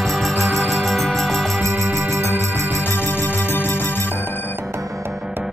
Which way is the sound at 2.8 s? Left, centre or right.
Left.